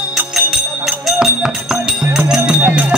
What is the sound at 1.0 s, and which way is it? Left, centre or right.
Music, centre.